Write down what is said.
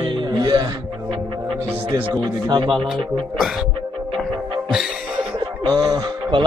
Yeah. Пиздец говидаги. Сабалайку.